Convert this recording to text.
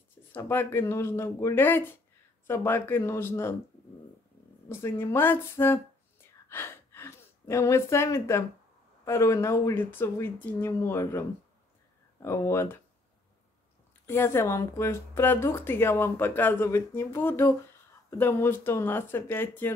С собакой нужно гулять, с собакой нужно заниматься. А мы сами там порой на улицу выйти не можем. Вот. Сейчас я вам кое-что продукты я вам показывать не буду, потому что у нас опять те